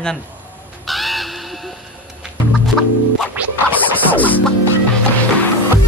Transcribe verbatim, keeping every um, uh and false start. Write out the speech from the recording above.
Nan.